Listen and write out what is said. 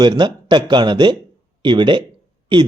വരുന്ന ടക്കാണത്. ഇവിടെ.